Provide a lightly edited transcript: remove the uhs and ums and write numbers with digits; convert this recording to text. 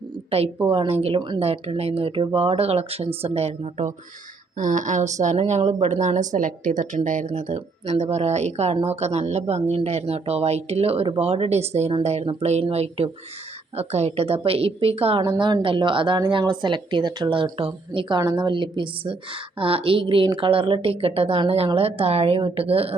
Type വേണമെങ്കിലും ഉണ്ടായിട്ടുണ്ടായിരുന്നു. ഒരുപാട് collections ഉണ്ടായിരുന്നു കേട്ടോ. അവസാനം ഞങ്ങൾ ഇവിടെ നിന്നാണ് സെലക്ട് ചെയ്തിട്ടുണ്ടായിരുന്നത്. എന്താ പറയുക, ഈ കാണുന്നതൊക്കെ നല്ല ഭംഗിയുണ്ടായിരുന്നു കേട്ടോ. വൈറ്റിൽ ഒരുപാട് ഡിസൈൻ ഉണ്ടായിരുന്നു, പ്ലെയിൻ വൈറ്റും ഒക്കെ ആയിട്ട്. അപ്പോൾ ഇപ്പോൾ ഈ കാണുന്നുണ്ടല്ലോ, അതാണ് ഞങ്ങൾ സെലക്ട് ചെയ്തിട്ടുള്ളത് കേട്ടോ. ഈ കാണുന്ന വലിയ പീസ്, ഈ ഗ്രീൻ കളറിൽ ടിക്കറ്റതാണ് ഞങ്ങൾ താഴെ വീട്ടിലേക്ക്.